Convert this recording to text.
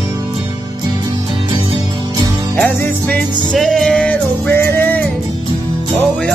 As it's been said already, oh, we